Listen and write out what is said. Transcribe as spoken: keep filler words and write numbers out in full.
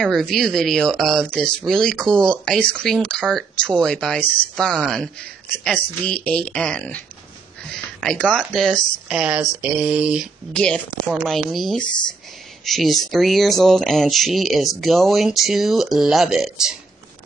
A review video of this really cool ice cream cart toy by Svan, S V A N. I got this as a gift for my niece. She's three years old and she is going to love it.